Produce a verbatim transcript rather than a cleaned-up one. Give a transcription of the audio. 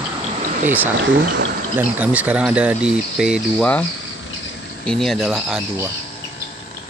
P satu dan kami sekarang ada di P dua. Ini adalah A dua.